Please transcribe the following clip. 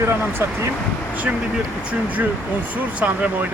Anımsatayım. Şimdi bir üçüncü unsur Sanremo ile.